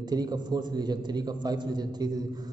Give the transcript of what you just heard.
3 का 4 रिलेशन, 3 का 5 रिलेशन, 3।